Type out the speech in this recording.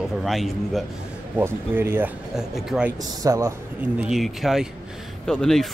Of arrangement, but wasn't really a great seller in the UK. Got the new